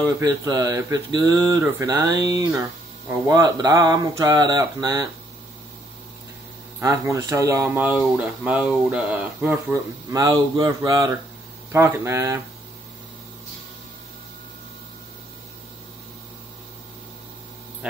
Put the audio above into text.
If it's good or if it ain't or what, but I'm gonna try it out tonight. I just want to show y'all my old Rough Rider pocket knife.